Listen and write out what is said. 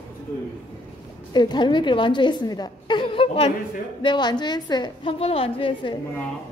네, 갈매기를 완주했습니다. 했어요? 네, 완주했어요. 한 번은 완주했어요. 어머나.